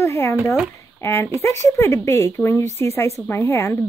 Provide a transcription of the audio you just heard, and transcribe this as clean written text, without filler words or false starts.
Handle, and it's actually pretty big when you see the size of my hand.